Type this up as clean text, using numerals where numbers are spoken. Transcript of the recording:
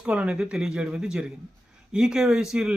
చేసుకోవాలనేది తెలియజేయడం అయితే జరిగింది. ఈకేవైసీ.